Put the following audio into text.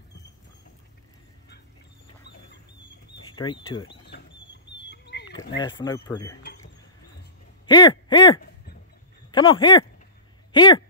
Straight to it. Couldn't ask for no prettier. Here, here. Come on, here. Here.